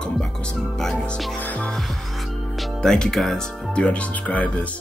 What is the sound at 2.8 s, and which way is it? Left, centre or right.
Speech, centre.